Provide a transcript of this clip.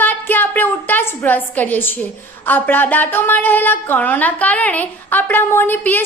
વાત કે આપણે ઉઠતા જ બ્રશ કરીએ છીએ. આપણા દાંતોમાં રહેલા કણોના કારણે આપણા મોંની પીએચ.